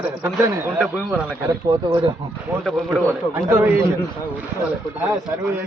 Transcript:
గుంట భూమి పోలే. అరే పోతే పోతే. గుంట భూమి కూడా పోలే. అంటే. సర్వే.